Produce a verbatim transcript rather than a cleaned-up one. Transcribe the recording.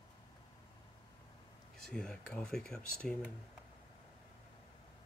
You see that coffee cup steaming?